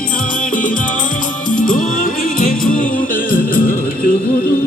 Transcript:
ಹಾಡಿದಾಗ ಕೋಗಿಲೆ ಕೂಡ ನಾಚುವುದು.